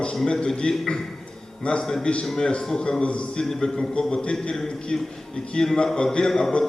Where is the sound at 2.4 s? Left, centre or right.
Left.